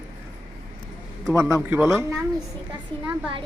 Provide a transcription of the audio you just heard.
তোমার নাম কি বলো? আমার নাম ইশিকা সিনহা, বাড়ি।